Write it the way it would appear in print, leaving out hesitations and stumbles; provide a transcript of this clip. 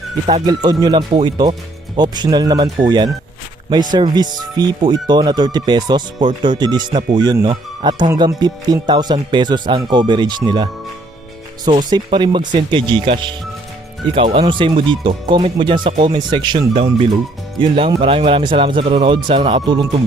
I-toggle on nyo lang po ito. Optional naman po yan. May service fee po ito na 30 pesos for 30 days na po yun, no? At hanggang 15,000 pesos ang coverage nila. So safe pa rin mag-send kay GCash. Ikaw, anong say mo dito? Comment mo dyan sa comment section down below. Yun lang, maraming maraming salamat sa panonood. Sana nakatulong tong